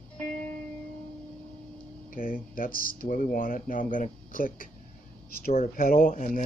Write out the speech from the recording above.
Okay, that's the way we want it. Now I'm going to click Store to Pedal, and then